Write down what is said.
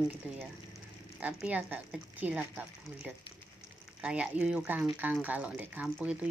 Gitu ya, tapi agak kecil, agak bulat, kayak yuyu kangkang. Kalau di kampung itu.